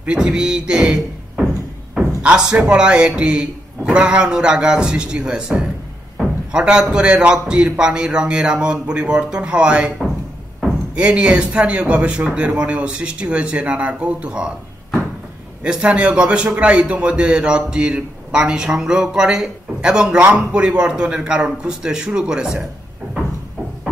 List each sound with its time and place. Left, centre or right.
0.0 s a man's voice: centre
11.0 s a man's voice: centre
15.6 s a man's voice: centre